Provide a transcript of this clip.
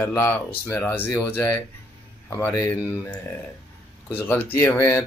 अल्लाह उसमें राज़ी हो जाए। हमारे कुछ गलतियाँ हुए हैं।